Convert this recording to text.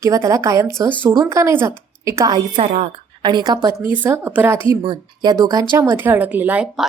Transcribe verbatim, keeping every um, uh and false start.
किंवा त्याला कायमचं सोडून का नाही जात? एका आईचा राग आणि एका पत्नीचं अपराधी मन या दोघांच्या मध्ये अडकलेला आहे.